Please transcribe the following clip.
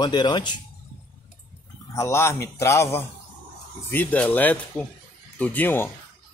Bandeirante, alarme, trava, vidro elétrico, tudinho, ó.